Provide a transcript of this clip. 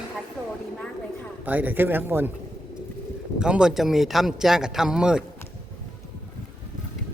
พัดโฟลดีมากเลยค่ะ ไปเดี๋ยวขึ้นไปข้างบน ข้างบนจะมีถ้ำแจ้งกับถ้ำมืด